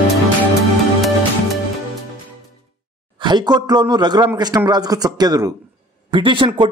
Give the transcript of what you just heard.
హైకోర్టులోనూ రఘురామకృష్ణంరాజుకు చుక్కెదురు. Petition.